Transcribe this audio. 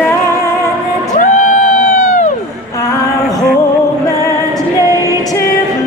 Canada, our home and native.